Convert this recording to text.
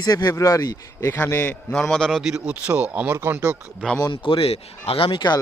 ফেব্রুয়ারি এখানে নর্মদা নদীর উৎস অমরকণ্টক ভ্রমণ করে আগামীকাল